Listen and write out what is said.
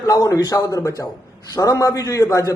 લાવો અને વિસાવદર બચાવો. શરમ આવી જોઈએ ભાજપ.